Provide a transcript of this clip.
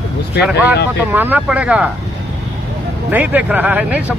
सरकार को तो मानना पड़ेगा, नहीं देख रहा है, नहीं।